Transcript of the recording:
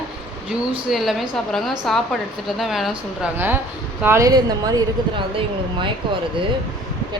Juice எல்லாமே சாப்பிட்றாங்க. சாப்பாடு எடுத்துகிட்டு தான் வேணாம்னு சொல்கிறாங்க. காலையில் இந்த மாதிரி இருக்கிறதுனால தான் இவங்களுக்கு மயக்கம் வருது.